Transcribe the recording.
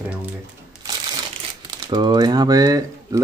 रहे होंगे। तो यहाँ पे।